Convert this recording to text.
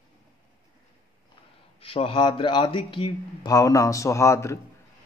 सौहार्द आदि की भावना, सौहार्द।